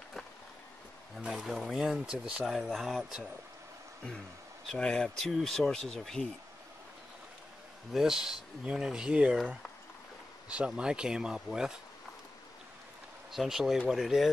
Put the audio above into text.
And they go into the side of the hot tub. So I have two sources of heat. This unit here is something I came up with. Essentially what it